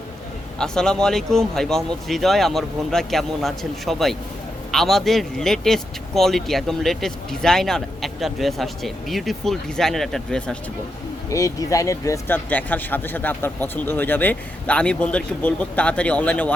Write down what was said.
আসসালামু আলাইকুম, ভাই মোহাম্মদ হৃদয়। আমার বোনরা কেমন আছেন সবাই? আমাদের লেটেস্ট কোয়ালিটি, একদম লেটেস্ট ডিজাইনার একটা ড্রেস আসছে, বিউটিফুল ডিজাইনের একটা ড্রেস আসছে বোন। এই ডিজাইনের ড্রেসটা দেখার সাথে সাথে আপনার পছন্দ হয়ে যাবে। তা আমি বোনদেরকে বলবো তাড়াতাড়ি অনলাইনে।